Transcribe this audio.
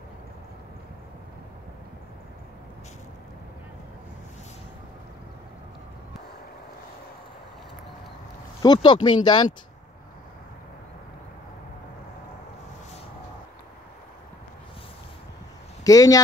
Tudtok mindent?